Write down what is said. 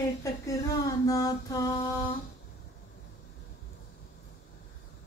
टकराना था.